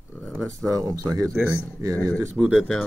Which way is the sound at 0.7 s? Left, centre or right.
Right.